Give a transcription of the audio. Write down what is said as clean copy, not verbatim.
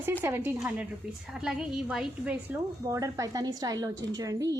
1700 rupees. అట్లాగే ఈ white బేస్లో బార్డర్ పైతానీ స్టైల్లో వచ్చింది చూడండి.